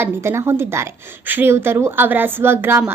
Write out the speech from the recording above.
ನಿಧನ ಹೊಂದಿದ್ದಾರೆ. ಶ್ರೀಯುತರು ಅವರ ಸ್ವಗ್ರಾಮ.